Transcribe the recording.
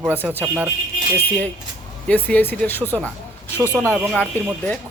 আছে হচ্ছে আপনার এসিআইসিটির সূচনা এবং আরতির মধ্যে।